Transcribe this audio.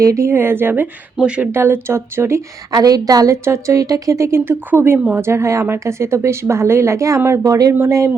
Ready হয়ে যাবে মসুর ডালের চচ্চড়ি। আর এই ডালের চচ্চড়িটা খেতে কিন্তু খুবই মজার হয়, আমার কাছে তো বেশ ভালোই লাগে। আমার বরের মনে হয়।